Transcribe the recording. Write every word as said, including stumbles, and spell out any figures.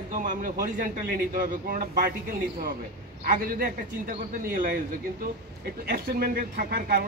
একদম আমরা হরিজেন্টালি নিতে হবে, কোনোটা ভার্টিক্যাল নিতে হবে। আগে যদি একটা চিন্তা করতে নিয়ে লাগে, কিন্তু একটু অ্যাবসেন্টমেন্টের থাকার কারণে।